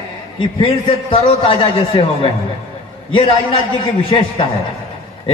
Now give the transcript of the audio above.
कि फिर से तरोताजा जैसे हो गए हैं। ये राजनाथ जी की विशेषता है।